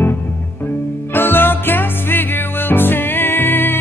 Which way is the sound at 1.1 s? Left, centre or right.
Left.